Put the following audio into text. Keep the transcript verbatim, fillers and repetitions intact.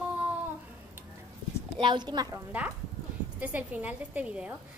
La última ronda. Este es el final de este video.